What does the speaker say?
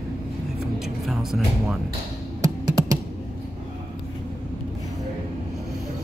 From 2001.